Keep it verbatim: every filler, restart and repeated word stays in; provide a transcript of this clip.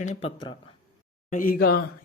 ಪತ್ರ. ಈಗ.